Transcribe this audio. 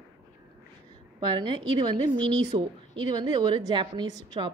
பாருங்கள், இது வந்து மினிசோ. இது வந்து ஒரு ஜாப்பனீஸ் ஷாப்.